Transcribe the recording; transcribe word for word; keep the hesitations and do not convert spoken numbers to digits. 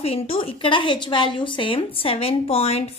Into ఇక్కడ H value same seven point.